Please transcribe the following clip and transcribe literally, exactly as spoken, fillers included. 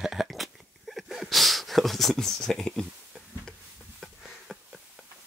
Back. That was insane.